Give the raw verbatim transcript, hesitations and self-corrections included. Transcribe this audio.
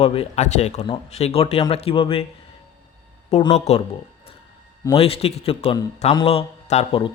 আছে এখনও, সেই ঘরটি আমরা কিভাবে পূর্ণ করব? মহিষটি কিছুক্ষণ থামল, তারপর।